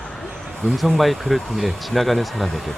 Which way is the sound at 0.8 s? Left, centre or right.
Centre.